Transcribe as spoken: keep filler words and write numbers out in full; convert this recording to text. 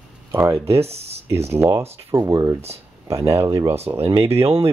All right, this is Lost for Words by Natalie Russell, and maybe the only